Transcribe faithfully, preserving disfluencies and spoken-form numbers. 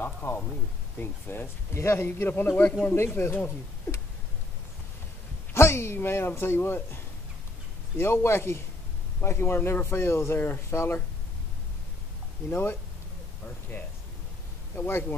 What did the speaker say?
I'll call me Dink Fest. Yeah, you get up on that wacky worm dink fest, won't you? Hey, man, I'll tell you what. The old wacky, wacky worm never fails there, Fowler. You know it? First cast. That wacky worm.